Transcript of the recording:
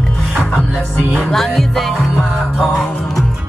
I'm left seeing red Loud music. on my own.